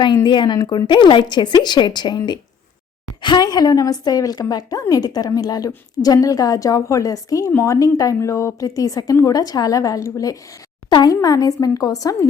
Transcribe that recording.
అయింది అని అనుకుంటే లైక్ చేసి షేర్ చేయండి. హాయ్, హలో, నమస్తే, welcome back to నేటి తరం ఇల్లాలు. జనరల్గా జాబ్ హోల్డర్స్కి మార్నింగ్ టైంలో ప్రతి సెకండ్ కూడా చాలా వాల్యుబులే. టైం మేనేజ్మెంట్ కోసం.